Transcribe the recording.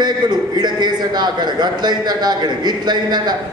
ఈడ కేసట, అక్కడ గట్లయిందట, అక్కడ గిట్లయిందట.